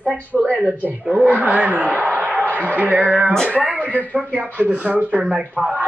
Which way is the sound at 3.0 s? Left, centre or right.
Right.